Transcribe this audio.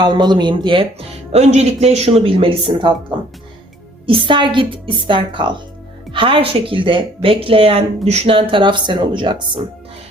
Almalı mıyım diye. Öncelikle şunu bilmelisin tatlım. İster git ister kal. Her şekilde bekleyen, düşünen taraf sen olacaksın.